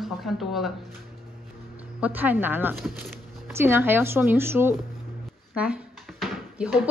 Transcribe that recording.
好看多了。我太难了，竟然还要说明书。来，以后不。